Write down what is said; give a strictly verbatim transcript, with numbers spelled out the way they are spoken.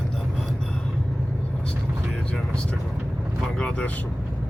Andamana. Zaraz stąd wyjedziemy z tego Bangladeszu.